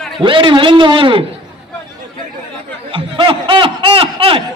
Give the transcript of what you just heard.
ஓடி ஒளிந்து ஓடு.